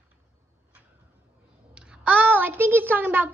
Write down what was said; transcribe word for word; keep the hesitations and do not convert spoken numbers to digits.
Oh, I think he's talking about.